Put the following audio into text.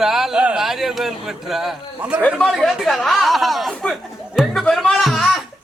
மாரியா கோயில் பெற்றா. பெருமாள் கேட்டுக்காரா? எங்க பெருமாளா?